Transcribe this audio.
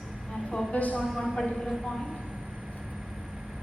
And focus on one particular point.